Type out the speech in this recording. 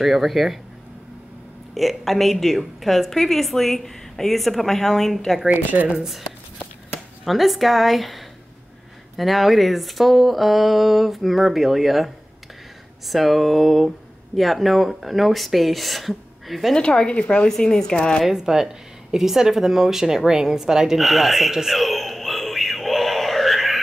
Over here. I made do, because previously I used to put my Halloween decorations on this guy, and now it is full of memorabilia. So yeah, no space. If you've been to Target, you've probably seen these guys, but if you set it for the motion, it rings, but I didn't do that, so just... I know who you are.